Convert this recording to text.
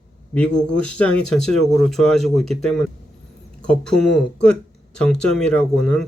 미국의 시장이 전체적으로 좋아지고 있기 때문에 거품의 끝 정점이라고는.